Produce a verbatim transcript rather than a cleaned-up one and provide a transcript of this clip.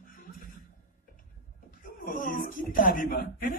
तुम होगी इसकी दादी माँ, है ना?